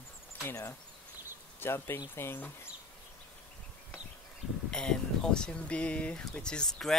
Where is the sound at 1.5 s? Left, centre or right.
Left.